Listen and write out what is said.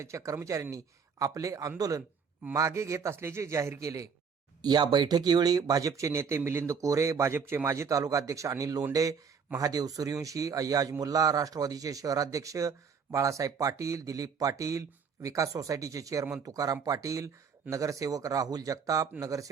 कर्मचाऱ्यांनी आपले आंदोलन मागे घेत असल्याचे जाहीर केले. या बैठकीवेळी भाजपचे नेते मिलिंद कोरे, भाजपचे माजी तालुका अध्यक्ष अनिल लोंढे, महादेव सूर्यवंशी, अय्याज मुल्ला, राष्ट्रवादीचे शहराध्यक्ष बाळासाहेब पाटील, दिलीप पाटील, विकास सोसायटीचे चेअरमन तुकाराम पाटील, नगरसेवक राहुल जगताप, नगरसेवक.